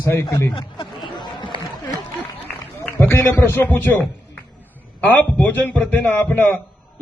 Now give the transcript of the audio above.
Cycling. પતિને પ્રશ્ન પૂછ્યો, આપ ભોજન પ્રત્યેના આપના